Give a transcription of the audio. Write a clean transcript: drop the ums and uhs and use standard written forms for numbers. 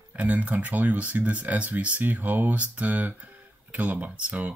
And in control you will see this svchost kilobyte. So